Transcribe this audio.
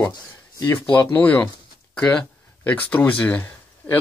И вплотную к экструзии.